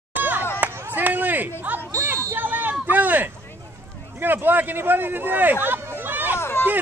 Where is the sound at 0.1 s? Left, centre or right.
Right.